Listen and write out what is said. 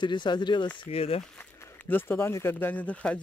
Пересозрела, съели. До стола никогда не доходили.